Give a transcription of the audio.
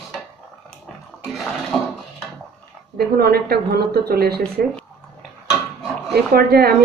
দেখুন অনেকটা ঘনত্ব চলে এসেছে। এ পর্যায়ে আমি